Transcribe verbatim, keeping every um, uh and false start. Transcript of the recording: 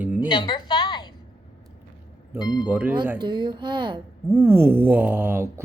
있니? Number five. 넌 뭐를 가... What do you have? 우와.